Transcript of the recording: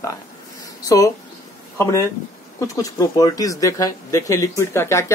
है। सो हमने कुछ कुछ प्रॉपर्टीज देखे लिक्विड का क्या क्या।